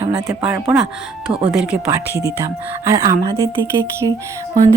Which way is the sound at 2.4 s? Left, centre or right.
Centre.